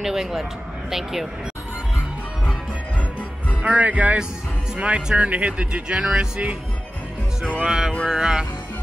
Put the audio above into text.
New England. Thank you. All right, guys, it's my turn to hit the degeneracy. So we're